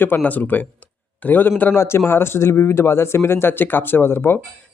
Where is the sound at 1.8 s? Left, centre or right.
Left.